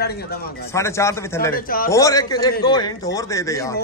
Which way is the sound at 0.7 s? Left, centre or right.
Centre.